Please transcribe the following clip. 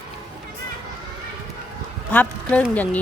พับครึ่งอย่างนี้